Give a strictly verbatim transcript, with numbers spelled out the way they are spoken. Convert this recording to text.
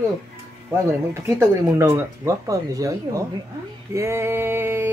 Wala ko nimo ipakita ko nimo naw nga. Gwapa ni siya. Oh. Yay!